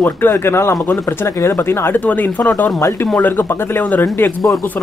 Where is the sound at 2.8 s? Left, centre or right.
Left.